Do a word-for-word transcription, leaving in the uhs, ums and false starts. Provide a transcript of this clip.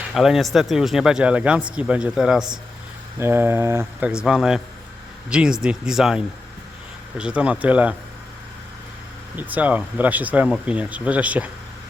Ale niestety już nie będzie elegancki, będzie teraz e, tak zwany jeans design. Także to na tyle. I co? Wyraźcie swoją opinię. Czy wy żeście